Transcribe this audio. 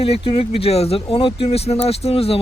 Elektronik bir cihazdır. On off düğmesinden açtığımız zaman